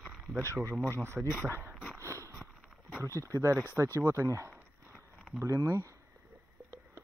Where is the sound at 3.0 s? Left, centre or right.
Right.